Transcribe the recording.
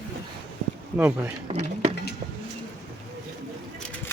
Добре.